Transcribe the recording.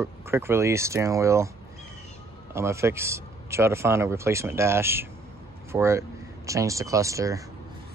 Quick release steering wheel. I try to find a replacement dash for it, change the cluster.